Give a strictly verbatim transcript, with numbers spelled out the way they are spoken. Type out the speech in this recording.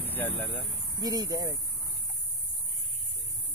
Yerlerden. Biriydi, evet.